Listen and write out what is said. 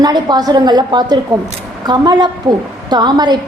முன்னாடி பாசுரங்களில் பார்த்துருக்கோம். கமலப்பூ, தாமரை.